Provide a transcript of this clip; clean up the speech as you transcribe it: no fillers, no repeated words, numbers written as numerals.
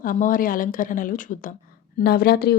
అమ్మవారి అలంకరణలు చూద్దాం. నవరాత్రి.